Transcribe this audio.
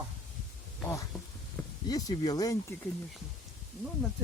О, є і біленькі, звісно. Ну, на це.